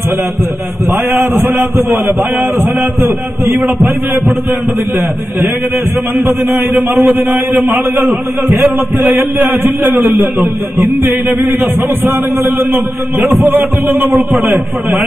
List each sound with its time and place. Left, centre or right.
0.8 s a man's voice: right
6.1 s a man's voice: right